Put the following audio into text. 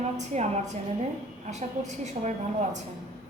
জানাচ্ছি আমার চ্যানেলে। আশা করছি সবাই ভালো আছেন।